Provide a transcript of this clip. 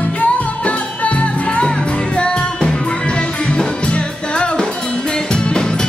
Forget about that, yeah. One day we come together, we can make things.